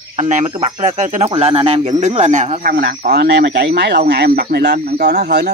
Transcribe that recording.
Anh em cứ bật cái nút này lên nè, anh em dựng đứng lên nè, nó thông nè. Còn anh em mà chạy máy lâu ngày mình bật này lên, mình coi nó hơi nó.